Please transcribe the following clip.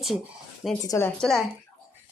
নিচ্ছি, চলে আয়, চলে আয়।